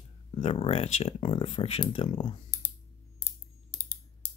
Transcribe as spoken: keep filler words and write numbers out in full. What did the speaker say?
the ratchet or the friction thimble.